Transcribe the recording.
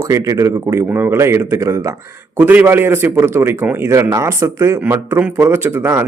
Carbohydrate இருக்கக்கூடிய உணவுகளை எடுத்துக்கிறது தான். குதிரைவாலி அரிசியை பொறுத்த வரைக்கும் இதில் நார்சத்து மற்றும் புரதச்சத்து தான்.